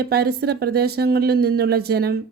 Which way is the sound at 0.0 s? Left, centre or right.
Right.